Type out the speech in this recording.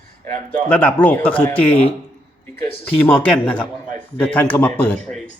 ระดับโลกก็คือ JP Morgan นะครับท่านก็มาเปิด